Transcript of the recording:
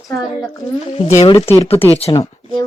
దేవుడు తీర్పు తీర్చును.